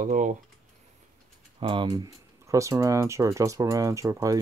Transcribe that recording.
A little crescent wrench or adjustable wrench, or probably